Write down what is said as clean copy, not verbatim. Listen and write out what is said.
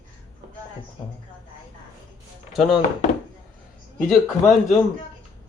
분별할 수 있는 그런 나이가 아니기 때문에 저는 이제 그만 좀.